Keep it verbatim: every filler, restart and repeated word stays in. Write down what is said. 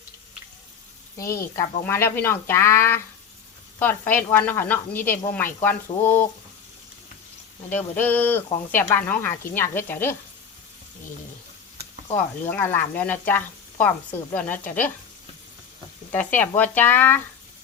นี่กลับออกมาแล้วพี่น้องจ้า ทอดไฟอ่อนเนาะค่ะเนาะนี่ได้บ่ใหม่ก้อนสุก มาเด้อมาเด้อของแซ่บบ้านเฮาหากินยากเด้อจ้าเด้อ นี่ ก็เหลืองอลามแล้วนะจ๊ะพร้อมเสิร์ฟแล้วนะจ๊ะเด้อ แต่แซ่บบ่จ้า